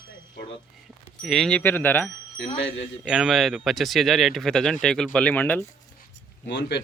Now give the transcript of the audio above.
ఏం చెప్పారు ధర? 85,000. 85, 85,000, 85,000, Tekulapalli mandal. Mohanpet.